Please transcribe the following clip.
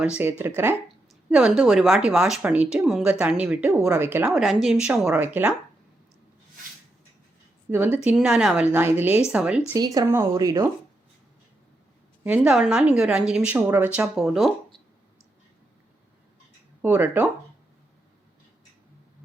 அவல் சேர்த்துருக்கிறேன். இதை வந்து ஒரு வாட்டி வாஷ் பண்ணிவிட்டு முங்க தண்ணி விட்டு ஊற வைக்கலாம். ஒரு 5 நிமிஷம் ஊற வைக்கலாம். இது வந்து தின்னான அவல் தான். இது லேஸ் அவல், சீக்கிரமாக ஊறிடும். எந்த அவல்னாலும் நீங்கள் ஒரு 5 நிமிஷம் ஊற வச்சா போதும். ஊறட்டும்.